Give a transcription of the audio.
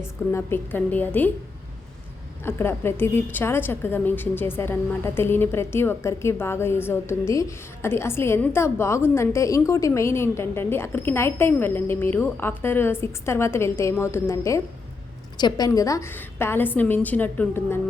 చేసుకున్న పిక్ అండి అది. అక్కడ ప్రతిదీ చాలా చక్కగా మెన్షన్ చేశారనమాట. తెలియని ప్రతి ఒక్కరికి బాగా యూజ్ అవుతుంది అది. అసలు ఎంత బాగుందంటే, ఇంకోటి మెయిన్ ఏంటంటే అండి, అక్కడికి నైట్ టైం వెళ్ళండి మీరు. ఆఫ్టర్ 6 తర్వాత వెళ్తే ఏమవుతుందంటే, చెప్పాను కదా, ప్యాలెస్ని మించినట్టు ఉంటుందన్నమాట.